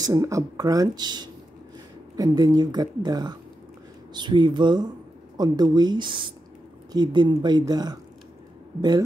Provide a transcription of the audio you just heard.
An ab crunch, and then you got the swivel on the waist hidden by the belt.